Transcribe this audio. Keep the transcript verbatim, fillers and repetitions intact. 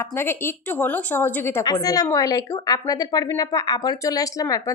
আপনাকে একটু হলেও সহযোগিতা করবে। আসসালামু আলাইকুম, আপনাদের পারভিন আপা আবার চলে আসলাম আপনাদের।